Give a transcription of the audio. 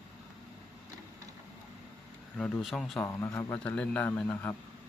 เราดูช่อง2นะครับ ว่าจะเล่นได้ไหมนะครับ